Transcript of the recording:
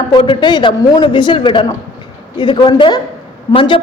போட்டுட்டு இதை 3 விசில் விடணும். இதுக்கு வந்து மஞ்சள்.